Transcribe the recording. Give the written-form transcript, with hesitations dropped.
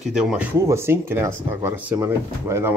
Que deu uma chuva assim, que né, agora semana vai dar uma.